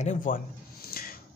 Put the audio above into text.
1।